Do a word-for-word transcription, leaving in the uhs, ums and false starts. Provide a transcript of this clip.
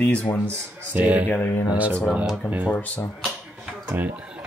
These ones stay Yeah, together, you know, nice that's what I'm looking overlap, yeah. for, so. Right.